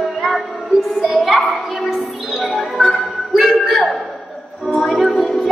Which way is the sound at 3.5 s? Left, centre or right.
Centre.